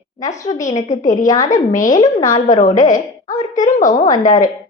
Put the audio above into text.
நஸ்ருதீனுக்கு தெரியாத மேலும் நால்வரோடு அவர் திரும்பவும் வந்தார்.